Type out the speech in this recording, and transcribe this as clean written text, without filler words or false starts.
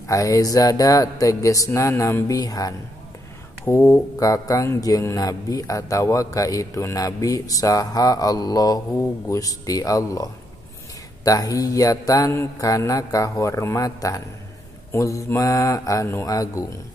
Aezada tegesna nambihan hu ka Kangjeng Nabi atawa ka itu Nabi saha Allahu Gusti Allah tahiyatan kana kahormatan uzma anu agung.